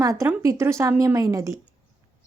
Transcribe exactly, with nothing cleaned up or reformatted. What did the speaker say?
మాత్రం పితృస్వామ్యమైనది.